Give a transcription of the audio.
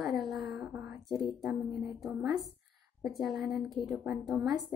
Adalah cerita mengenai Thomas, perjalanan kehidupan Thomas.